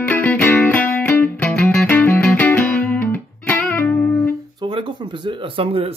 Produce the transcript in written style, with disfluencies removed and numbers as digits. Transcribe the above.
So when I go from position, so I'm gonna.